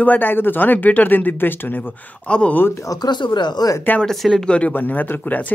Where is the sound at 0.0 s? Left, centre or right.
Left.